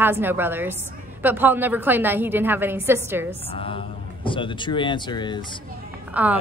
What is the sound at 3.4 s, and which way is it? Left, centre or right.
Speech, centre.